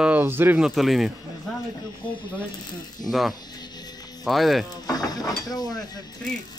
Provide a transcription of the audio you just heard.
Взривната линия. Не знам колко далече ще Да. Айде. Ще стрелване след 3.